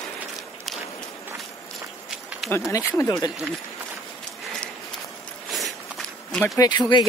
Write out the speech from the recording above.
অনেক সময় দৌড়ালাম, আমার পেট শুকিয়ে।